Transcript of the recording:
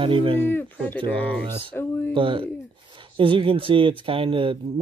Not even flip through all this, but as you can see, it's kind of.